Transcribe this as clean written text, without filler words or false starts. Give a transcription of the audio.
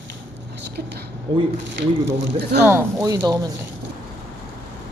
맛있겠다. 오이 이거 넣으면 돼? 어, 오이 넣으면 돼.